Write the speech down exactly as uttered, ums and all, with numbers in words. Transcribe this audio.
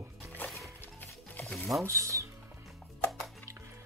The mouse.